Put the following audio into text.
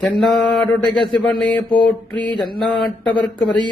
தென்னாடுடைய சிவனே போற்றி, தென்னாட்டவர்க்கு.